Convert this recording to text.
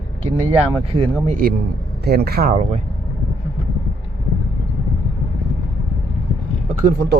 กินเนื้อย่างเมื่อคืนก็ไม่อิ่มแทนข้าวหรอกเว้ย เมื่อคืนฝนตก